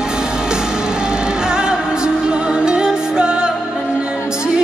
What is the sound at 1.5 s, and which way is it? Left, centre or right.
Music, centre.